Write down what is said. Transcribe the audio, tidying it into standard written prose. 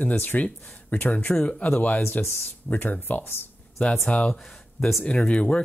In this tree, return true, otherwise just return false. So that's how this interview works.